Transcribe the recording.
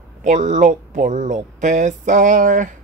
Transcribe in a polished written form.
볼록볼록 뱃살.